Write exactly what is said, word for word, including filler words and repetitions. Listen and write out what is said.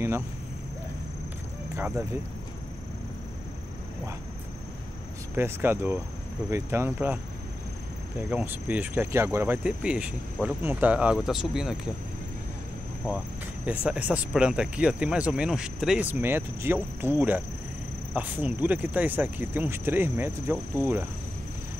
Não. Cada vez. Ó, os pescadores aproveitando para pegar uns peixes, porque aqui agora vai ter peixe, hein? Olha como tá, a água tá subindo aqui, ó. Ó, essa, essas plantas aqui, ó, tem mais ou menos uns três metros de altura. A fundura que tá isso aqui tem uns três metros de altura.